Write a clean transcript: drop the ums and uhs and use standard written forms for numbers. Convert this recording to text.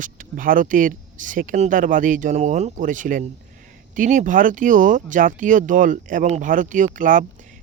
ভারতের সেকেন্দ্রাবাদে জন্মগ্রহণ করেছিলেন। তিনি ভারতীয় জাতীয় দল এবং ভারতীয় ক্লাব।